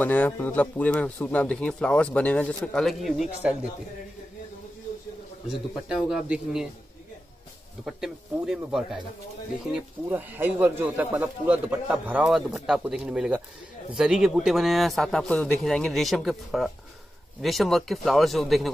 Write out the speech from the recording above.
बने हुए हैं, मतलब पूरे में सूट में आप देखेंगे फ्लावर्स बने हुए हैं जिसमें अलग ही यूनिक स्टाइल देते हैं। जो दुपट्टा होगा आप देखेंगे दुपट्टे में पूरे में वर्क आएगा, देखेंगे पूरा हैवी वर्क जो होता है, मतलब पूरा दुपट्टा भरा हुआ दुपट्टा आपको देखने मिलेगा। जरी के बूटे बने हैं, साथ में आपको देखे जाएंगे रेशम वर्क के फ्लावर्स जो देखने को।